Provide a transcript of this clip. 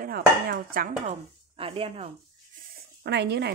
Kết hợp với nhau trắng hồng, à đen hồng. Con này như này.